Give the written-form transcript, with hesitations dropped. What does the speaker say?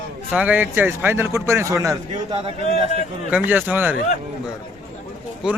सांगा 140. फायनल कुठपर्यंत सोडणार? देऊ दादा, कमी जास्त करू. कमी जास्त होणार आहे. बरं, पूर्ण.